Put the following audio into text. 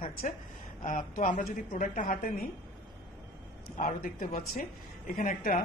থাকছে। তো আমরা যদি প্রোডাক্টটা হাতে নিই, আরো দেখতে পাচ্ছি এখানে একটা।